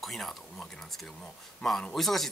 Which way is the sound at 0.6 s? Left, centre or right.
Centre.